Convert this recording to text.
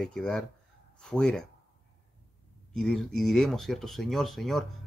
Quedar fuera. Y diremos, ¿cierto? Señor, Señor,